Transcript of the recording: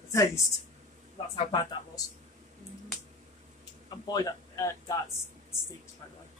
Taste. That's how bad that was. And boy, that stinks, by the way.